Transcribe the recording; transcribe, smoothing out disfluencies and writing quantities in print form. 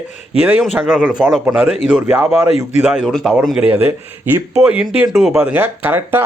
இதையும் சங்கர் அவர்கள் ஃபாலோ பண்ணார். இது ஒரு வியாபார யுக்தி தான், இது ஒன்றும் தவறும் கிடையாது. இப்போ இந்தியன் 2 பாருங்க, கரெக்டாக.